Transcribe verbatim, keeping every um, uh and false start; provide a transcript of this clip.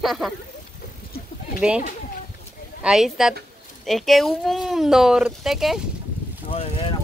Ve. Ahí está. Es que hubo un norte que... No, de veras.